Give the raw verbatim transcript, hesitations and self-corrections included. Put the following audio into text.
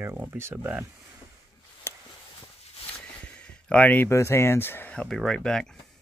It won't be so bad. All right, I need both hands. I'll be right back.